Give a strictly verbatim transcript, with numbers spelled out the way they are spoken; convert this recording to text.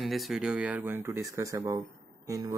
In this video we are going to discuss about inverse.